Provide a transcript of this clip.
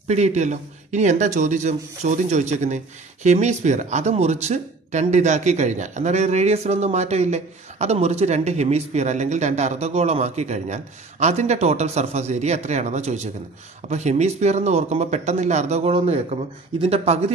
പിടികിട്ടിയല്ലോ. ഇനി എന്താ ചോദ്യം ചോദിച്ചേക്കുന്നത്? ഹെമിസ്ഫിയർ അത് മുറിച്ച് രണ്ട് ഇതാക്കി കഴിഞ്ഞാൽ, അന്നേരം റേഡിയസിലൊന്നും മാറ്റമില്ലേ, അത് മുറിച്ച് രണ്ട് ഹെമിസ്ഫിയർ അല്ലെങ്കിൽ രണ്ട് അർദ്ധഗോളമാക്കി കഴിഞ്ഞാൽ അതിന്റെ total surface area എത്രയാണെന്നാണ് ചോദിച്ചേക്കുന്നത്. അപ്പോൾ ഹെമിസ്ഫിയർ എന്ന് ഓർക്കുമ്പോൾ പെട്ടെന്നില്ല അർദ്ധഗോളം എന്ന് കേൾക്കുമ്പോൾ ഇതിന്റെ പകുതി.